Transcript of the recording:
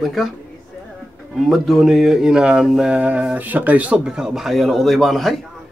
Wadanka ma doonayo inaan shaqaysto, maxaa yeele oday baan ahay.